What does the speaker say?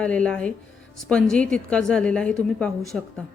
आलेला आहे, स्पंजी तितकाच झालेला आहे, तुम्ही पाहू शकता.